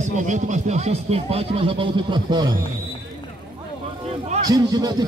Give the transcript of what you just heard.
Nesse momento, mas tem a chance do empate, mas a bola foi para fora. Tiro de meta.